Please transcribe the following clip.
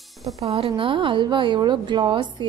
இப்போ பாருங்கள், அல்வா எவ்வளோ கிளாஸியாக.